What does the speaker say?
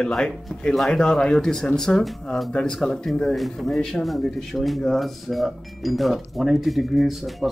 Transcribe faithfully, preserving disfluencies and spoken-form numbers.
A, li- a LiDAR I O T sensor uh, that is collecting the information, and it is showing us uh, in the one eighty degrees.